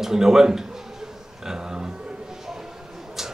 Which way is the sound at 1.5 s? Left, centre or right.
Centre.